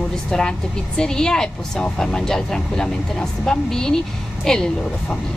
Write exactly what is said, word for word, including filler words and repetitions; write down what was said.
Un ristorante pizzeria e possiamo far mangiare tranquillamente i nostri bambini e le loro famiglie.